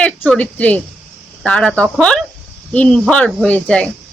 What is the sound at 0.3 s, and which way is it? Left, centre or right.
Speech, left.